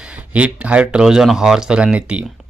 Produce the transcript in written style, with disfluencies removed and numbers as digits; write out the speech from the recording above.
ही आहे Trojan horse रणनीती.